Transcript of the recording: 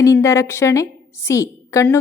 ನಿಂದ ರಕ್ಷಣೆ, ಸಿ ಕಣ್ಣು.